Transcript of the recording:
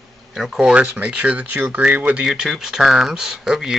And of course, make sure that you agree with YouTube's terms of use.